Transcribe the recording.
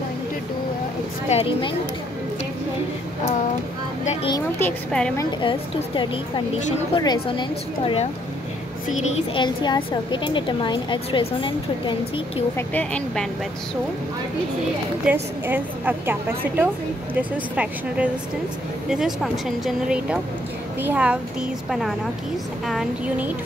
Going to do an experiment. The aim of the experiment is to study condition for resonance for a series LCR circuit and determine its resonant frequency, Q factor and bandwidth. So this is a capacitor, this is fractional resistance, this is function generator. We have these banana keys and you need